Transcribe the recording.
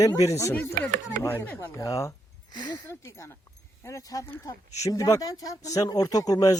Birinci sınıfta. Aynen. Ya. Birinci sınıf ana. Öyle çarpım tabii. Şimdi bak sen ortaokul mezunu.